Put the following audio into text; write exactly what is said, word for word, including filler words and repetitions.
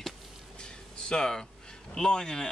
So, lining it.